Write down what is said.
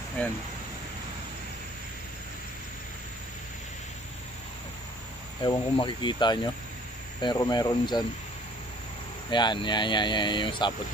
Ayan. Ewan kung makikita nyo. Pero meron dyan. Ayan, yan, yan, yan, yung sapot.